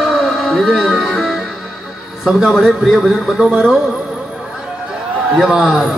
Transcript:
लीजिए, सबका बड़े प्रिय भजन बनो मारो ये बात।